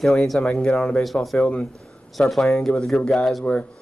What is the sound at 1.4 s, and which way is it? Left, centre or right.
Speech, centre.